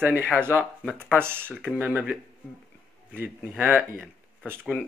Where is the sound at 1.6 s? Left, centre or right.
Right.